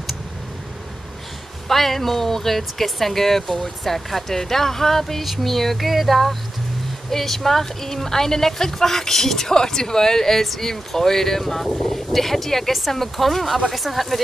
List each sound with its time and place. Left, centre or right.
1.7 s speech: centre